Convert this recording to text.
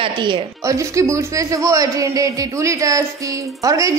आती है और जिसकी बूट स्पेस है वो है 382 लीटर्स की। और गाइस,